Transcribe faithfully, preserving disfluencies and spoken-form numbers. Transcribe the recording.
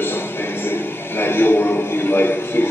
Some things that in an ideal world you'd like tweaked.